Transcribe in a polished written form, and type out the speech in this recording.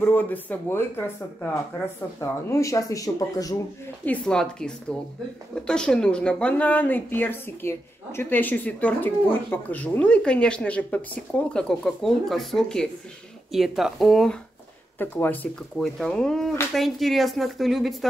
Бутерброды с собой, красота, красота. Ну, сейчас еще покажу и сладкий стол. Вот то, что нужно. Бананы, персики. Что-то еще если тортик будет, покажу. Ну и, конечно же, пепси-колка, кока-колка, соки. И это, о, это квасик какой-то. О, это интересно, кто любит.